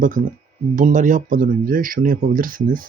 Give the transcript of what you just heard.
Bakın, bunları yapmadan önce şunu yapabilirsiniz.